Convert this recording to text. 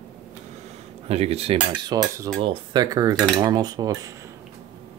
As you can see, my sauce is a little thicker than normal sauce.